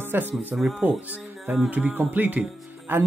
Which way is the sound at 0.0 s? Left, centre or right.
Right.